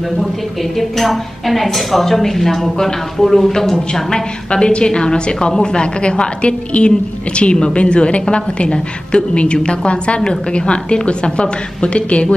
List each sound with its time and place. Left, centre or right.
0.2 s a woman's voice: centre
3.7 s a woman's voice: left